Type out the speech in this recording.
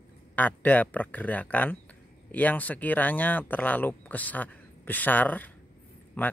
ada pergerakan yang sekiranya terlalu besar.